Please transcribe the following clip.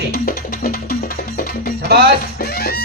शाबास.